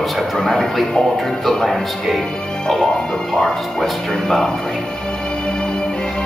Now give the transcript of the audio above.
Have dramatically altered the landscape along the park's western boundary.